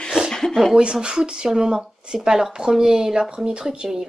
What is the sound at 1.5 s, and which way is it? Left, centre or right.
Speech, centre.